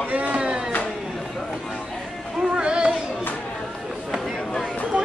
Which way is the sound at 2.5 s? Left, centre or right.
Right.